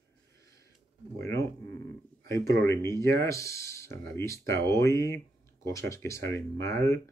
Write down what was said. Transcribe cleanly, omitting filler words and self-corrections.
Bueno, hay problemillas a la vista hoy, cosas que salen mal.